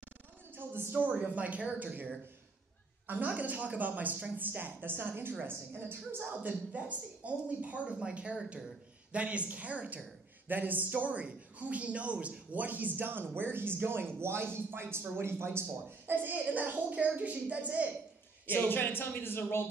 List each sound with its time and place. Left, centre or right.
0.9 s a man's voice: right
10.5 s a man's voice: right
16.1 s a man's voice: right
18.7 s speech: left